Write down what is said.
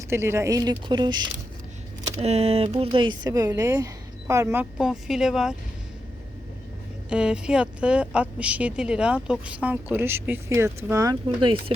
Lira 50 kuruş. Burada ise böyle parmak bonfile var. Fiyatı 67 lira 90 kuruş bir fiyatı var. Burada ise